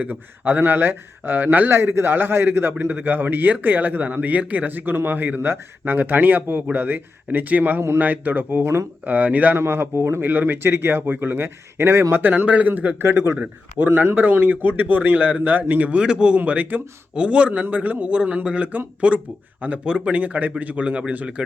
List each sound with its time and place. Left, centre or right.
0.0 s a man's voice: right
1.7 s a man's voice: right
9.6 s speech: right
12.1 s speech: right
12.5 s a man's voice: right
13.8 s a man's voice: right
16.0 s speech: centre
16.4 s a man's voice: right
17.2 s a man's voice: right